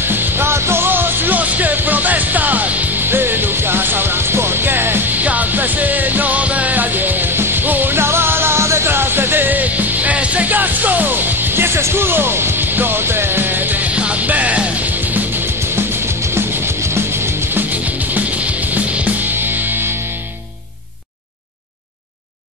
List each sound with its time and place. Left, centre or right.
0.1 s music: right
13.9 s music: right
16.3 s music: right
17.6 s music: right
19.3 s music: right